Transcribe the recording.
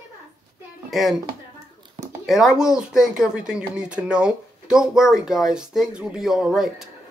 And I will thank everything you need to know. Don't worry, guys. Things will be alright.